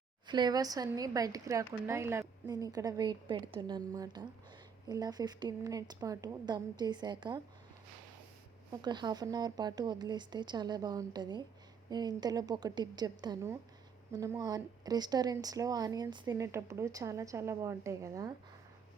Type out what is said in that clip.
Flavours అన్నీ బయటికి రాకుండా ఇలా నేను ఇక్కడ వెయిట్ పెడుతున్నాను అనమాట. ఇలా 15 మినిట్స్ పాటు దమ్ చేశాక ఒక half an hour పాటు వదిలేస్తే చాలా బాగుంటుంది. నేను ఇంతలోపు ఒక టిప్ చెప్తాను. మనము రెస్టారెంట్స్లో ఆనియన్స్ తినేటప్పుడు చాలా చాలా బాగుంటాయి కదా.